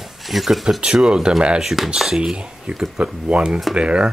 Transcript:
You could put two of them, as you can see. You could put one there.